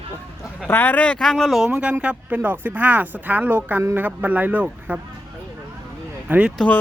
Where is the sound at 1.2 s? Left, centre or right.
Centre.